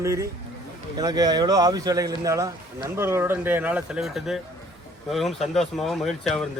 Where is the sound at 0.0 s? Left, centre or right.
Centre.